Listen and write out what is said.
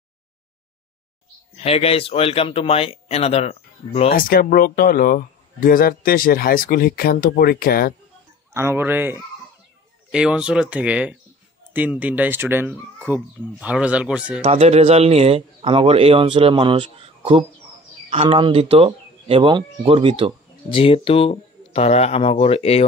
Hey guys, welcome to my another blog. আজকের ব্লগটা হলো 2023-এর হাই স্কুল শিক্ষান্ত পরীক্ষা। আমাদের এই অঞ্চলের থেকে তিনটা স্টুডেন্ট খুব ভালো রেজাল্ট করছে। তাদের রেজাল্ট নিয়ে আমাদের এই অঞ্চলের মানুষ খুব আনন্দিত এবং গর্বিত, যেহেতু তারা আমাদের এই।